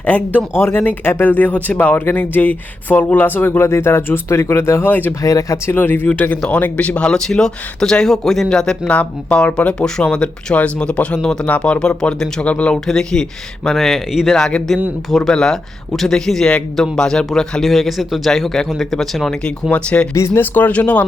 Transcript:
একদম organic Apple দিয়ে হচ্ছে বা অর্গানিক যেই ফলগুলো আছে ওইগুলো দিয়ে তারা জুস তৈরি করে দেওয়া হয়। এই যে ভাইয়েরা খাচ্ছিল, রিভিউটা কিন্তু অনেক বেশি ভালো ছিল। তো যাই হোক, ওই দিন রাতে না পাওয়ার পরে পরশু আমাদের চয়েস মতো পছন্দ মতো না পাওয়ার পর পরের দিন সকালবেলা উঠে দেখি, মানে ঈদের আগের দিন ভোরবেলা উঠে দেখি যে একদম বাজার পুরো খালি হয়ে গেছে। তো যাই হোক, এখন দেখতে পাচ্ছেন অনেকেই ঘুমাচ্ছে। বিজনেস করার জন্য।